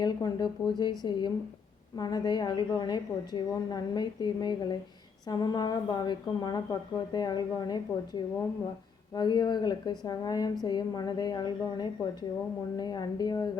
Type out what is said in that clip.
கொண்டு பூஜை செய்யும் மனதை அருள்பவனே போற்றி. ஓம் நன்மை தீமைகளை சமமாக பாவிக்கும் மனப்பக்குவத்தை அருள்பவனே போற்றி. ஓம் வறியவர்களுக்கு சகாயம் செய்யும் மனதை அருள்பவனே போற்றி. ஓம் உன்னை அண்டியவர்கள்.